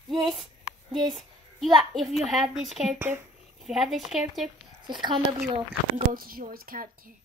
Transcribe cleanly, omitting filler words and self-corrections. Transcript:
If you have this character, just comment below and go to yours character.